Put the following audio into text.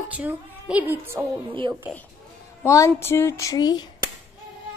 2, maybe it's only okay. 1, 2, 3.